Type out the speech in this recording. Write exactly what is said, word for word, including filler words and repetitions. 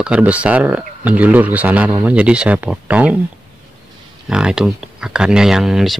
Akar besar menjulur ke sana teman-teman, jadi saya potong. Nah, itu akarnya yang di